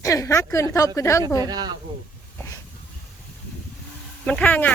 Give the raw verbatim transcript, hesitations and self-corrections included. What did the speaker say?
ฮักขึ้นทบขึ้นเทิงพู มันค่างา